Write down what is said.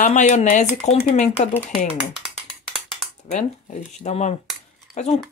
A maionese com pimenta do reino. Tá vendo? A gente dá uma... Faz um